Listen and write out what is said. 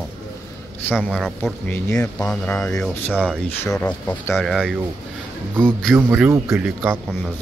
Сам аэропорт мне не понравился. Еще раз повторяю. Гюмрюк или как он называется.